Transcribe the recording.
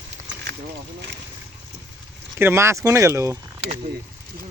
কিরে মাছ কোনে গেল?